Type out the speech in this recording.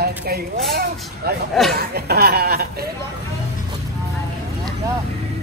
Kỳ quá.